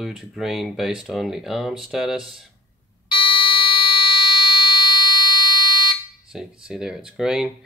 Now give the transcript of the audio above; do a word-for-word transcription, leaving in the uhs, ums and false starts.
Blue to green based on the arm status. So you can see there it's green.